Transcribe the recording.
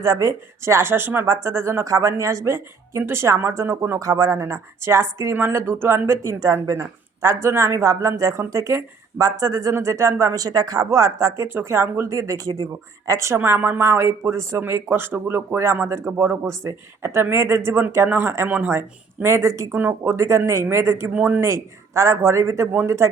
যাবে, সে আসার সময় বাচ্চাদের জন্য খাবার নিয়ে আসবে, কিন্তু সে আমার জন্য কোনো খাবার আনে না। সে আইসক্রিম আনলে দুটো আনবে, তিনটা আনবে না। তার জন্য আমি ভাবলাম যে এখন থেকে বাচ্চাদের জন্য যেটা আনবো আমি সেটা খাবো আর তাকে চোখে আঙ্গুল দিয়ে দেখিয়ে দেবো। এক সময় আমার মা এই পরিশ্রম, এই কষ্টগুলো করে আমাদেরকে বড় করছে। একটা মেয়েদের জীবন কেন এমন হয়? মেয়েদের কি কোনো অধিকার নেই? মেয়েদের কি মন নেই? তারা ঘরের ভিতরে বন্দি থাকে।